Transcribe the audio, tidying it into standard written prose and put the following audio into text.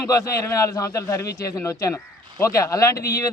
కోసం 24 సంవత్సరాలు సర్వీస్ చేసి వచ్చాను. ఓకే, అలాంటిది ఈ